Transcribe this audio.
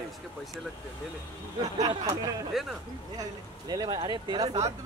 इसके पैसे लगते हैं, ले ले, ले ना। ले ले भाई, अरे तेरा।